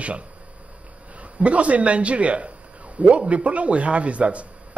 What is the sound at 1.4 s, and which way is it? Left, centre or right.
A man's voice, right.